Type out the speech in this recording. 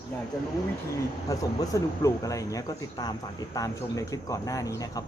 อยากจะรู้วิธีผสมวัสดุปลูกอะไรอย่างเงี้ยก็ติดตามฝากติดตามชมในคลิปก่อนหน้านี้นะครับ